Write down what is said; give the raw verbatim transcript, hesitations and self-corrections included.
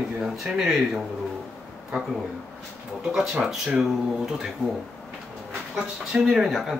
이게 한 칠 밀리미터 정도로 깎은 거예요. 뭐 똑같이 맞춰도 되고, 어, 똑같이 칠 밀리미터면 약간.